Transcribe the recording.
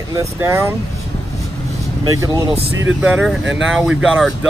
This down, make it a little seated better, and now we've got our